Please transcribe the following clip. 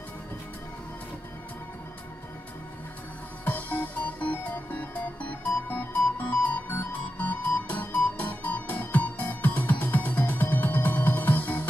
(no speech)